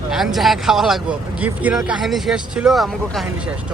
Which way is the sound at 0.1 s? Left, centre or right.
Centre.